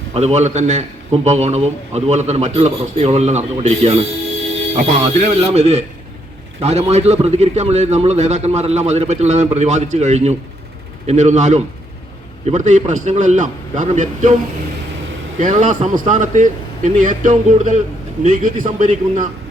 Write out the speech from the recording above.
അതുപോലെ തന്നെ കുംഭകോണവും അതുപോലെ തന്നെ മറ്റുള്ള പ്രശ്നങ്ങളെല്ലാം നടന്നുകൊണ്ടിരിക്കുകയാണ്. അപ്പോൾ അതിനെല്ലാം എതിരെ കാര്യമായിട്ടുള്ള പ്രതികരിക്കാൻ വേണ്ടി നമ്മൾ നേതാക്കന്മാരെല്ലാം അതിനെപ്പറ്റിയുള്ള പ്രതിപാദിച്ചു കഴിഞ്ഞു. എന്നിരുന്നാലും ഇവിടുത്തെ ഈ പ്രശ്നങ്ങളെല്ലാം കാരണം ഏറ്റവും കേരള സംസ്ഥാനത്ത് ഇന്ന് ഏറ്റവും കൂടുതൽ നികുതി സംഭരിക്കുന്ന.